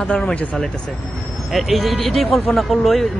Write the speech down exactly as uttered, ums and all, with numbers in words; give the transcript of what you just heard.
সাধারণ মানুষের চালাইতেছে। এই যে এটাই কল্পনা করলেই।